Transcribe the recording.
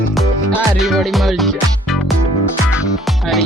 આ રી વળી મળી. અરે.